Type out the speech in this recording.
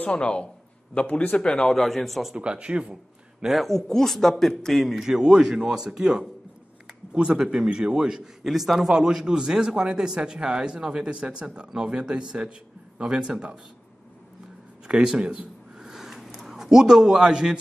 Nacional da Polícia Penal do Agente Socioeducativo, né, o custo da PPMG hoje, nossa aqui, ó, o custo da PPMG hoje, ele está no valor de R$ 247,97, 90 centavos. Acho que é isso mesmo. O do agente